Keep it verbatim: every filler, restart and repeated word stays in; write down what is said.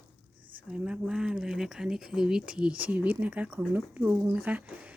สวยมากๆเลยนะคะ นี่คือวิถีชีวิตนะคะของนกยูงนะคะ